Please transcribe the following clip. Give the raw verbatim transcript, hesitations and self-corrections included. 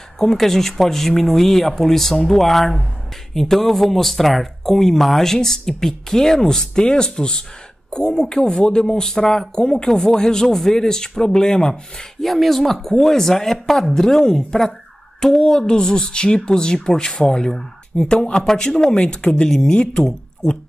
Como que a gente pode diminuir a poluição do ar? Então eu vou mostrar com imagens e pequenos textos como que eu vou demonstrar, como que eu vou resolver este problema. E a mesma coisa é padrão para todos os tipos de portfólio. Então, a partir do momento que eu delimito o